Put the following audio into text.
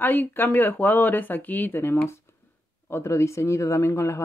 Hay cambio de jugadores, aquí tenemos otro diseñito también con las